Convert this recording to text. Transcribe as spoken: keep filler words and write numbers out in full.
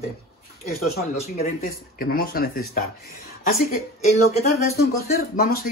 Estos son los ingredientes que vamos a necesitar. Así que en lo que tarda esto en cocer, vamos a ir.